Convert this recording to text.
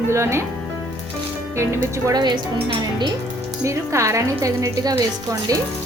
ఇందులోనే ఎండుమిర్చి కూడా వేసుకుంటున్నానండి. మీరు కారాన్ని తగినట్టుగా వేసుకోండి.